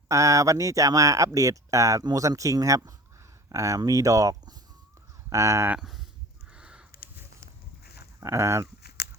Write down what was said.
วันนี้จะมาอัปเดตมูซันคิงนะครับ มีดอก